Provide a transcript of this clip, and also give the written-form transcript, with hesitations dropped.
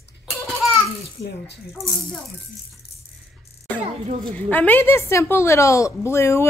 I made this simple little blue